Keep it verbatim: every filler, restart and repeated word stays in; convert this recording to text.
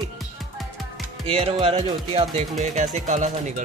Air वगैरह जो होती है आप देख लो, एक ऐसे काला सा निकल।